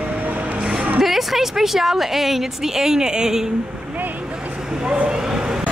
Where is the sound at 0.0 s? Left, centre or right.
Right.